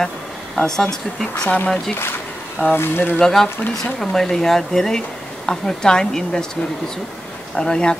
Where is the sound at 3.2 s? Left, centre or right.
Centre.